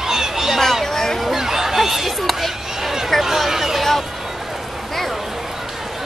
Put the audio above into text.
The regular. I see pink and purple and I was like, oh, barrel.